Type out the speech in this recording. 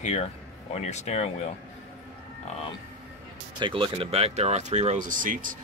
Here on your steering wheel. Take a look in the back. There are 3 rows of seats.